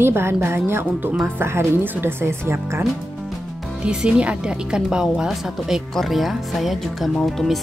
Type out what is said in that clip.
Ini bahan-bahannya untuk masak hari ini sudah saya siapkan. Di sini ada ikan bawal satu ekor ya. Saya juga mau tumis.